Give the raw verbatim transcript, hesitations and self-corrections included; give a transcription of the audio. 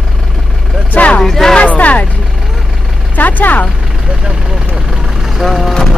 Tchau, até mais tarde. Tchau, tchau. Tchau.